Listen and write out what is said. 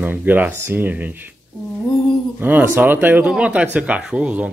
Não, gracinha, gente. Não, essa hora tá aí, eu tô com vontade de ser cachorro, os.